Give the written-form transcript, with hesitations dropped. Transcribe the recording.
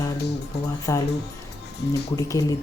ఉపవాసాలు, గుడికెళ్ళి.